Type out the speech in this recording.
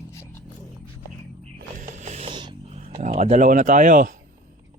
Nakakadalawa na tayo.